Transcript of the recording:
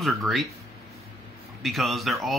Are great because they're all